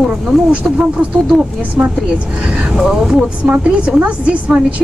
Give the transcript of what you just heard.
Ну, чтобы вам просто удобнее смотреть. Вот, смотрите, у нас здесь с вами.